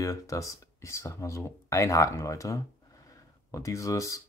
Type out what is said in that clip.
Das, ich sag mal so, einhaken, Leute. Und dieses